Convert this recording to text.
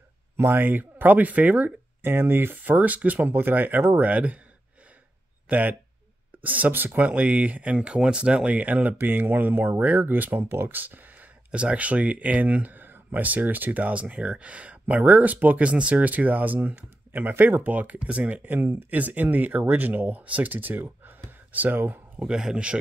My probably favorite and the first Goosebump book that I ever read that subsequently and coincidentally ended up being one of the more rare Goosebump books is actually in my Series 2000 here. My rarest book is in Series 2000, and my favorite book is in the original 62. So we'll go ahead and show